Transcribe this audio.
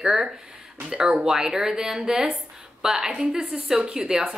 Or wider than this, but I think this is so cute. They also